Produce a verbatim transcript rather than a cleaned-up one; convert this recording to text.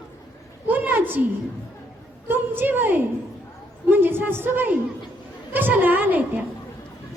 कुणाची? तुमची वय म्हणजे सासूबाई. कशाला आलाय त्या?